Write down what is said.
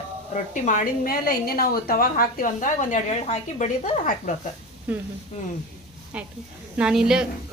ರೊಟ್ಟಿ ಮಾಡಿದ ಮೇಲೆ ಇನ್ನೇ ನಾವು ತವಾಗ ಹಾಕ್ತೀವಿ ಅಂದಾಗ ಒಂದ್ ಎರಡು ಎಳ್ಳು ಹಾಕಿ ಬಡಿದು ಹಾಕ್ಬಿಡೋಕ. ಹ್ಞೂ ಹ್ಞೂ ಆಯಿತು, ನಾನಿಲ್ಲೇ.